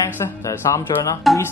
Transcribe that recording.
咧就係三張啦，V。